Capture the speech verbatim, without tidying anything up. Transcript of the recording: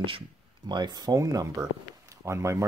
My phone number on my